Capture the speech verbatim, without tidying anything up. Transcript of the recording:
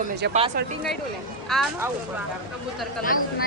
ગમે છે પાછળ ટીંગાડ્યું ને. આ કબૂતર કલર.